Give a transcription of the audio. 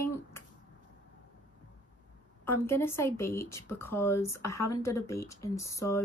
I'm gonna say beach because I haven't done a beach in so